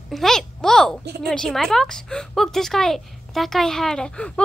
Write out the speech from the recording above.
Hey, whoa! You want to see my box? Look, that guy had a, look.